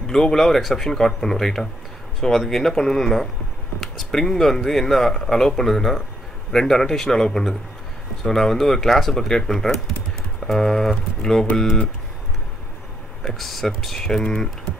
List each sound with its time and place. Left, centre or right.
0.0 s speech: centre
13.2 s speech: centre